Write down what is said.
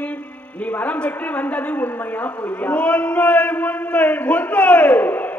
நீ வரம் பெற்று வந்தது உண்மையா பொய்யா? உண்மை உண்மை உண்மை.